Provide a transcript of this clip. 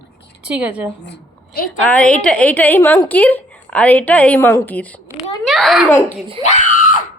ঠিক আছে। আর এইটা এই মাংকির, আর এটা এই মাংকির, এই মাংকির।